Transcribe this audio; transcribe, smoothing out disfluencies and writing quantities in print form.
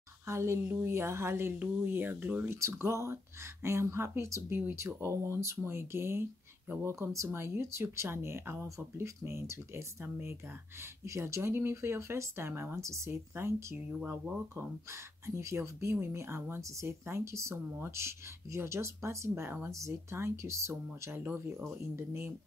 Hallelujah, hallelujah, glory to God. I am happy to be with you all once more again. You're welcome to my YouTube channel, Hour of Upliftment with Esther Mega. If you are joining me for your first time, I want to say thank you. You are welcome. And if you have been with me, I want to say thank you so much. If you're just passing by, I want to say thank you so much. I love you all in the name